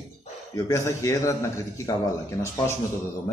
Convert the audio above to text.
Η οποία θα έχει έδρα την Ακριτική Καβάλα και να σπάσουμε το δεδομένο.